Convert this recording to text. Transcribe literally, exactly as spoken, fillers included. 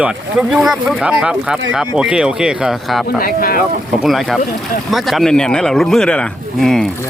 ยอด สุกอยู่ครับ ครับครับครับครับโอเคโอเคครับครับครับขอบคุณหลายครับกำแน่นๆนะเรารุดมือได้ล่ะอืม